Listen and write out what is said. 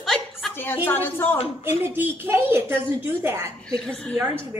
Stands on its own. In the DK, it doesn't do that because the yarns have